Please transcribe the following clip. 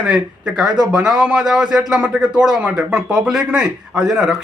નહીં કે કાયદો બનાવવામાં જ આવે છે એટલા માટે કે તોડવા માટે, પણ પબ્લિક નહીં. આ જેના રક્ષણ.